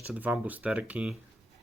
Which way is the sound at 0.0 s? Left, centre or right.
Centre.